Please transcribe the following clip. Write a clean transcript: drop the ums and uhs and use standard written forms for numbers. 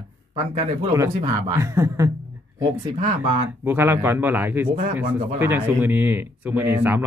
ปันกันได้ผู้ละ 65 บาท 65 บาท บุคลากรบ่หลายคือ บุคลากรก็บ่หลาย คือจั่งซุมื้อนี้ ซุมื้อนี้ แม่น